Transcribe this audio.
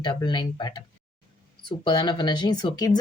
99 pattern. சூப்பரான finishing. So kids.